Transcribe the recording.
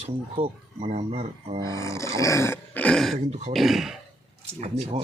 সংখ্যক মানে আপনার খাবার, এটা কিন্তু খাবার নেই। আপনি।